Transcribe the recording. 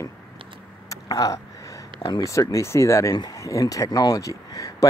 And we certainly see that in technology. But